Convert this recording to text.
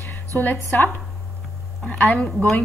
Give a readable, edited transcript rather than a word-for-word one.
So let's start. I'm going